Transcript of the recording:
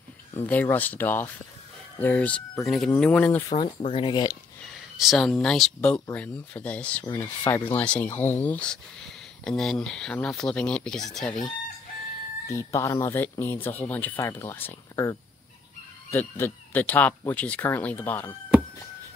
They rusted off. We're gonna get a new one in the front. We're gonna get some nice boat rim for this. We're gonna fiberglass any holes. And then, I'm not flipping it because it's heavy. The bottom of it needs a whole bunch of fiberglassing. Or the top, which is currently the bottom.